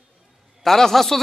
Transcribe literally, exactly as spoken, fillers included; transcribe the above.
তারা শাস্ত্র।